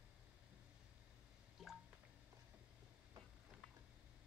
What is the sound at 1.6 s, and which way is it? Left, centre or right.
Drip, centre.